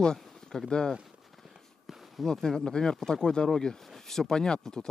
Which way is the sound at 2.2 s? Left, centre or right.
Centre.